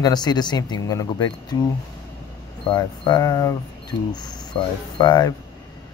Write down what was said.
I'm gonna say the same thing. I'm gonna go back 255 255.